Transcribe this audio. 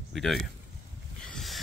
We do.